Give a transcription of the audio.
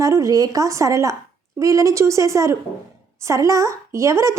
రేఖ, సరళ. వీళ్ళని చూసేశారు. సరళ, ఎవరతను?